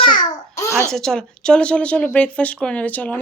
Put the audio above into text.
আচ্ছা চলো চলো চলো চলো, ব্রেকফাস্ট করে নেবে, চলো।